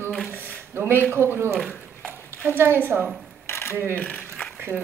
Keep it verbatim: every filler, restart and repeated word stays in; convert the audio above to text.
노메이크업으로 현장에서 늘 그.